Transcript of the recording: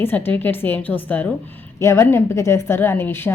Certificates ఏం చూస్తారు, ఎవరిని ఎంపిక చేస్తారు అనే విషయాన్ని.